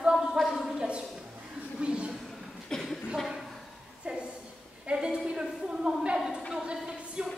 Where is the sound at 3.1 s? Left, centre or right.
Centre.